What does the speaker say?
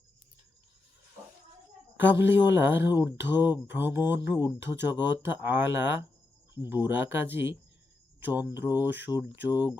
কামলিওয়ালার ঊর্ধ্ব ভ্রমণ, ঊর্ধ্ব জগৎ, আলা বুড়া কাজী, চন্দ্র সূর্য।